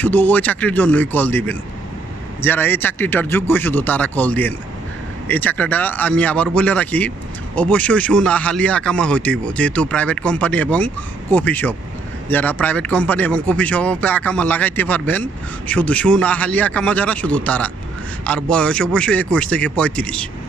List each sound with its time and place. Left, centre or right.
0.0 s speech: centre